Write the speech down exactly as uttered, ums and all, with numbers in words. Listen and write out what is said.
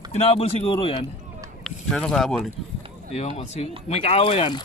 Tinabol siguro yan. Sino ka habol? Yung, si, may kaaway yan.